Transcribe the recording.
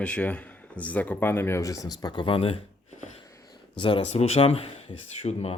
Się z Zakopanem, ja już jestem spakowany. Zaraz ruszam. Jest 7.